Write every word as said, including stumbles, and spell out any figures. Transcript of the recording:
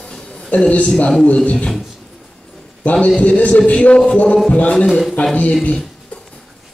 Ɛna de si maame wɔ atifi. Maame tie ne sɛ fiefoɔ no plan adeɛ bi.